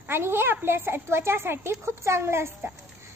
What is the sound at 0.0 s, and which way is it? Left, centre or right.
A child's voice, right.